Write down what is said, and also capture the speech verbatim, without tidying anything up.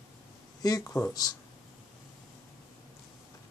equals.